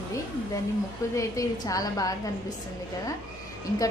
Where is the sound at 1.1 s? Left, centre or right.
Centre.